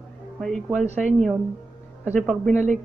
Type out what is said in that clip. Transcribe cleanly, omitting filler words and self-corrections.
May equal sign yun. Kasi pag binalik